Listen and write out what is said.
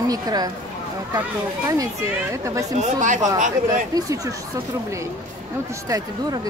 Микро карту памяти, это 800 бат, это 1600 рублей. Ну, вот считайте, дорого.